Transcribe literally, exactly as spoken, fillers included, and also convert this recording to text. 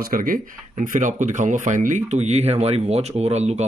करके एंड फिर आपको दिखाऊंगा फाइनली। तो ये है हमारी watch overall look.